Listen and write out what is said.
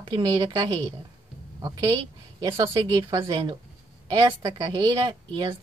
Primeira carreira, ok? E é só seguir fazendo esta carreira e as